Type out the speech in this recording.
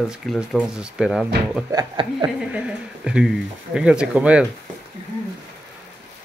Es que lo estamos esperando. Vénganse a comer.